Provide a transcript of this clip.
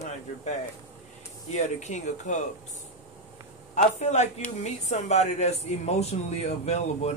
Behind your back. Yeah, the King of Cups. I feel like you meet somebody that's emotionally available.